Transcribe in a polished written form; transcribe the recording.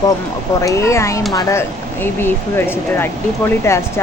അപ്പം കുറേ ആയി മട ഈ ബീഫ് കഴിച്ചിട്ട് അടിപൊളി ടേസ്റ്റാണ്.